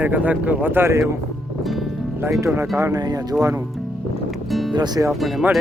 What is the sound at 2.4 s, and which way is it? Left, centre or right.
Speech, right.